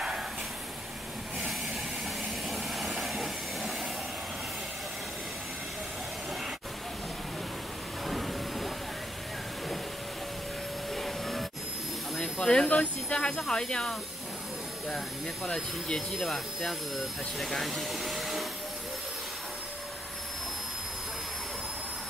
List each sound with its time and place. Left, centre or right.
2.5 s vehicle: centre
8.1 s train: centre
11.0 s a sound: centre
12.2 s speech: centre
15.4 s speech: centre
16.2 s speech: centre